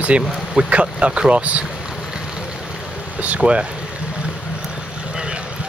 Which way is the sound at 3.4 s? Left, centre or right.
Right.